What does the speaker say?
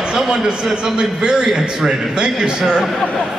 Someone just said something very X-rated. Thank you, sir.